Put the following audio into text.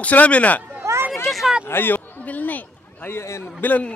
Salaameynaa. Waana ka qaadnay. Haye. Bilnay. Haye, Bilan.